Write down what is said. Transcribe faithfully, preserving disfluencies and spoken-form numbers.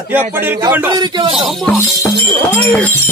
எப்படி இருக்க வேண்டும்? இருக்க வேண்டும்?